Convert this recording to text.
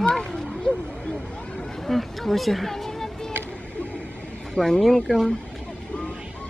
Озеро. Фламинго.